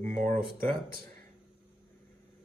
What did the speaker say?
More of that.